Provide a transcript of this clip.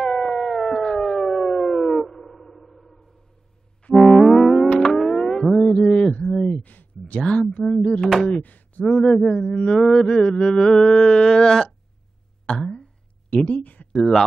జాంపండు చూడగానే నోరు. ఏంటి?